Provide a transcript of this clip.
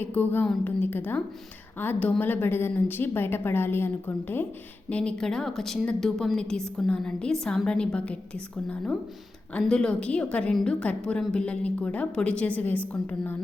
ఎక్కువగా ఉంటుంది కదా, ఆ దోమల బెడద నుంచి బయటపడాలి అనుకుంటే నేను ఇక్కడ ఒక చిన్న ధూపంని తీసుకున్నానండి. సాంబ్రాణి బకెట్ తీసుకున్నాను. అందులోకి ఒక 2 కర్పూరం బిళ్ళల్ని కూడా పొడి చేసి వేసుకుంటున్నాను.